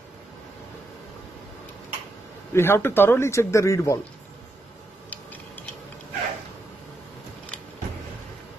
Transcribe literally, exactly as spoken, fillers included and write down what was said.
We have to thoroughly check the reed valve.